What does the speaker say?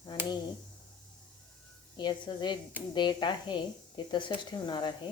आणि याचं जे डेट आहे ते तसंच ठेवणार आहे.